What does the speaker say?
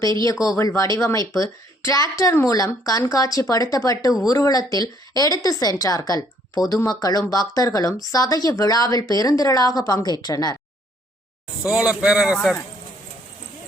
பெரிய கோவில் வடிவமைப்பு டிராக்டர் மூலம் கண்காட்சிப்படுத்தப்பட்டு ஊர்வலத்தில் எடுத்து சென்றார்கள். பொதுமக்களும் பக்தர்களும் சதய விழாவில் பெருந்திரளாக பங்கேற்றனர். சோழ பேரரசர்.